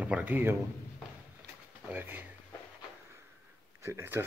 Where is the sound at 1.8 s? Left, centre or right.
Right.